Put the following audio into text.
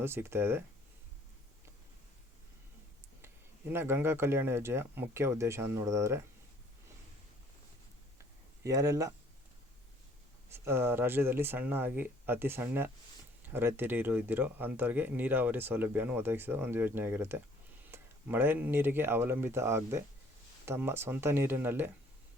ಸಿಗ್ತಾ ಇದೆ. ಇನ್ನು ಗಂಗಾ ಕಲ್ಯಾಣ ಯೋಜನೆಯ ಮುಖ್ಯ ಉದ್ದೇಶ ಅಂತ ನೋಡೋದಾದರೆ, ಯಾರೆಲ್ಲ ರಾಜ್ಯದಲ್ಲಿ ಸಣ್ಣ ಆಗಿ ಅತಿ ಸಣ್ಣ ರೈತರು ಇದ್ದೀರೋ ಅಂಥವ್ರಿಗೆ ನೀರಾವರಿ ಸೌಲಭ್ಯವನ್ನು ಒದಗಿಸುವ ಒಂದು ಯೋಜನೆಯಾಗಿರುತ್ತೆ. ಮಳೆ ನೀರಿಗೆ ಅವಲಂಬಿತ ಆಗದೆ ತಮ್ಮ ಸ್ವಂತ ನೀರಿನಲ್ಲೇ.